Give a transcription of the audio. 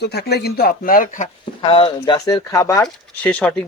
থাকলে কিন্তু আপনার গাছের খাবার সে সঠিক।